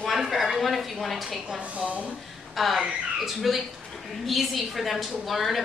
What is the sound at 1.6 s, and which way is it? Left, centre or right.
Speech, right.